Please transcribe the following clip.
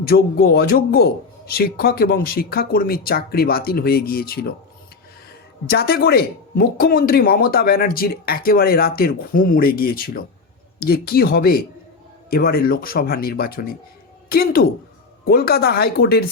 যোগ্য অযোগ্য শিক্ষক এবং শিক্ষাকর্মীর চাকরি বাতিল হয়ে গিয়েছিল, যাতে করে মুখ্যমন্ত্রী মমতা ব্যানার্জির একেবারে রাতের ঘুম উড়ে গিয়েছিল যে কি হবে এবারে লোকসভা নির্বাচনে। কিন্তু কলকাতা হাইকোর্টের